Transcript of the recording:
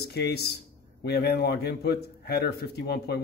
This case, we have analog input, header 51.1